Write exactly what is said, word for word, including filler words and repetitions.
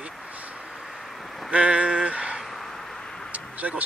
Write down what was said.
Eh, sai cosa?